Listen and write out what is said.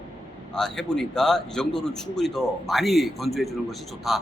해보니까 이 정도는 충분히 더 많이 건조해 주는 것이 좋다.